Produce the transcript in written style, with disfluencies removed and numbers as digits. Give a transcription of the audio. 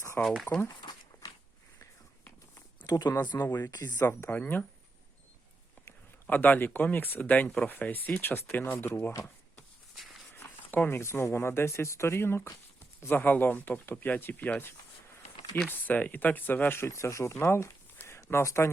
Халком. Тут у нас знову якісь завдання. А далі комікс "День професій", частина друга. Комікс знову на 10 сторінок. Загалом, тобто 5,5. І все. І так завершується журнал. На останній.